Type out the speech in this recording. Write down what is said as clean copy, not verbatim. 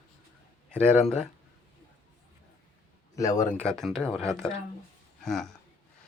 ಹಿರಿಯರಂದ್ರೆ ಇಲ್ಲ, ಅವ್ರಂಗೆ ಕೇಳ್ತೀನಿ ರೀ, ಅವ್ರು ಹೇಳ್ತಾರೆ. ಹಾಂ.